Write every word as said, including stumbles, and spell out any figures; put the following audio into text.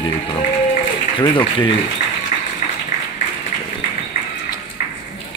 Dietro. Credo che